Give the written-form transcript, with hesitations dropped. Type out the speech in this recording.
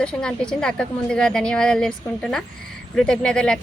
సంతోషంగా అనిపించింది. అక్కకు ముందుగా ధన్యవాదాలు తెలుసుకుంటున్నా, కృతజ్ఞతలు.